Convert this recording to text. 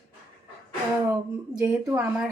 যেহেতু আমার।